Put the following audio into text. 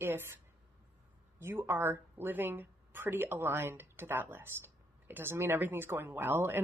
if you are living pretty aligned to that list. It doesn't mean everything's going well in